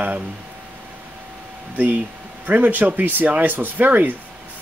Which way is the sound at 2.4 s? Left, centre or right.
Right.